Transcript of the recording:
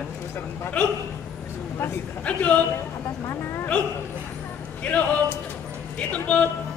Atas mana? Kira di tempat.